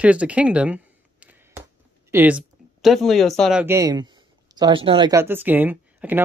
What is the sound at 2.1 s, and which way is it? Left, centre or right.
Speech, centre.